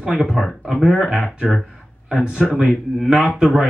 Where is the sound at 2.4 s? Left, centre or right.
Centre.